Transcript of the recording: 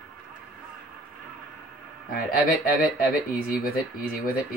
Alright, Ebbett, Ebbett, Ebbett, easy with it, easy with it.